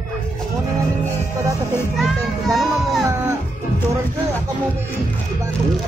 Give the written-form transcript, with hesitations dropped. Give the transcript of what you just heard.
Ako na nga ning pada sa cellphone ito. Gano man mga picturean ko, ako mo iba.